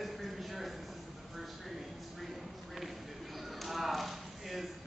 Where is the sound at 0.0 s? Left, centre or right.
Centre.